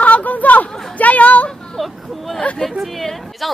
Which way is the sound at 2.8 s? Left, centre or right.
Centre.